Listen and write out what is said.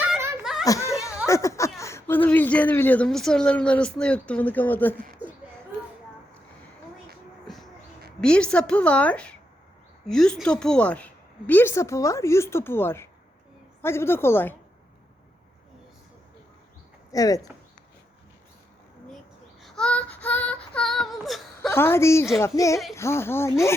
Bunu bileceğini biliyordum. Bu sorularımın arasında yoktu bunu kamadın. Bir sapı var, 100 topu var. Bir sapı var, 100 topu var. Hadi bu da kolay. Evet. Ne ki? Ha ha ha buldum. Ha değil cevap. Ne? Ha ha ne?